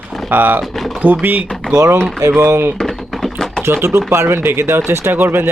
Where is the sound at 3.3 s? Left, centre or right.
Centre.